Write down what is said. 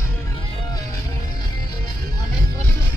অনেক বছর।